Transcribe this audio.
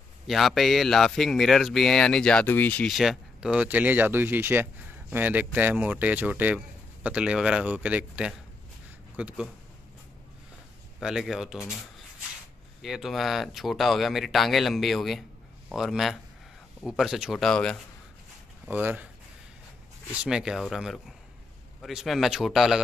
यहाँ पे ये लाफिंग मिरर्स भी हैं, यानी जादुई शीशे। तो चलिए जादुई शीशे में देखते हैं, मोटे छोटे पतले वगैरह होके देखते हैं खुद को। पहले क्या होता हूँ मैं, ये तो मैं छोटा हो गया, मेरी टांगें लंबी हो गई और मैं ऊपर से छोटा हो गया। और इसमें क्या हो रहा है मेरे को, और इसमें मैं छोटा लगा।